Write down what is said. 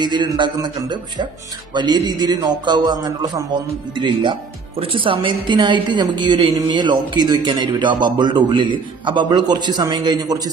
രീതിയിൽ ഉണ്ടാക്കുന്നൊക്കെ ഉണ്ട്. പക്ഷെ വലിയ രീതിയിൽ നോക്കാവുക അങ്ങനെയുള്ള സംഭവമൊന്നും ഇതിലില്ല. കുറച്ച് സമയത്തിനായിട്ട് നമുക്ക് ഈ ഒരു എനിമിയെ ലോക്ക് ചെയ്ത് വെക്കാനായിട്ട് പറ്റും ആ ബബിളുടെ ഉള്ളിൽ. ആ ബബിൾ കുറച്ച് സമയം കഴിഞ്ഞ് കുറച്ച്